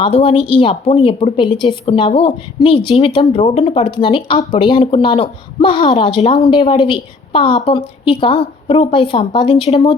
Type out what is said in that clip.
కాదు అని ఈ అప్పుని ఎప్పుడు పెళ్లి చేసుకున్నావో నీ జీవితం రోడ్డున పడుతుందని అప్పుడే అనుకున్నాను. మహారాజులా ఉండేవాడివి. పాపం ఇక రూపాయి సంపాదించడమో.